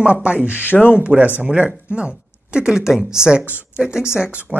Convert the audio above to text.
Uma paixão por essa mulher? Não. O que que ele tem? Sexo. Ele tem sexo com